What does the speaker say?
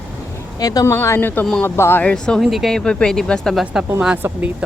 Ito mga ano to, mga bar. So hindi kayo pwede basta-basta pumasok dito.